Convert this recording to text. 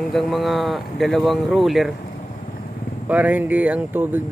Hanggang mga dalawang roller para hindi ang tubig.